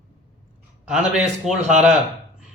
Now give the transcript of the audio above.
Andhra Pradesh school horror.